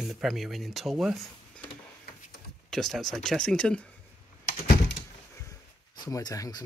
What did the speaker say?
In the Premier Inn in Tolworth, just outside Chessington. Somewhere to hang some